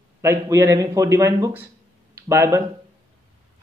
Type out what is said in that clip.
Like we are having four divine books: Bible,